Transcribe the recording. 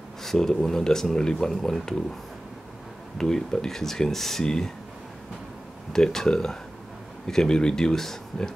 So the owner doesn't really want to do it, but you can see that it can be reduced. Yeah.